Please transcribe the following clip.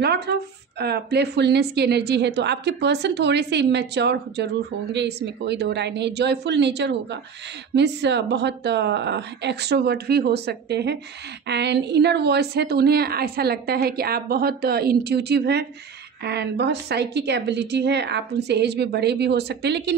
Lot of playfulness की energy है, तो आपके पर्सन थोड़े से इमेच्योर ज़रूर होंगे, इसमें कोई दो राय नहीं। जॉयफुल नेचर होगा, मीन्स बहुत एक्सट्रोवर्ट भी हो सकते हैं। And inner voice है तो उन्हें ऐसा लगता है कि आप बहुत इंट्यूटिव हैं एंड बहुत साइकिक एबिलिटी है, आप उनसे एज में बड़े भी हो सकते हैं, लेकिन।